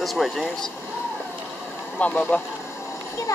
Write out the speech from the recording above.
This way, James. Come on, Bubba.